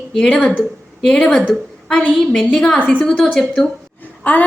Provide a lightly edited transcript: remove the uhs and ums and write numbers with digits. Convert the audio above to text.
ఏడవద్దు, ఏడవద్దు అని మెల్లిగా ఆ శిశువుతో చెప్తూ అలా.